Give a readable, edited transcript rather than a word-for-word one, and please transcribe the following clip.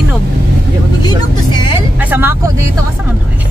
Linog. Linog to, Sel? Ay, sa Mako dito. Asa man?